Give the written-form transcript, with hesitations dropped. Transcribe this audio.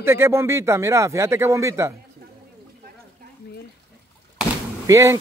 Fíjate qué bombita, mira, fíjate qué bombita. Pies en